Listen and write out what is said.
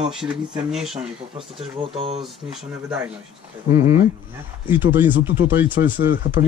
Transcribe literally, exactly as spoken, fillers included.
Średnicę mniejszą i po prostu też było to zmniejszone wydajność tego Mhm. kombajnu, nie? I tutaj, tutaj co jest e, pewnie.